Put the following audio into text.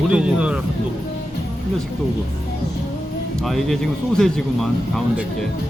오리지널 핫도그. 클래식 dog. 아, 이게 지금 소세지구만, 가운데 게.